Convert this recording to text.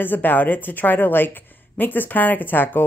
About it to try to like make this panic attack go